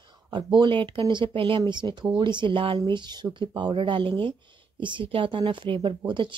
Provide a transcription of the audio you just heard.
और बोल ऐड करने से पहले हम इसमें थोड़ी सी लाल मिर्च सूखी पाउडर डालेंगे। इससे क्या होता है ना, फ्लेवर बहुत अच्छी।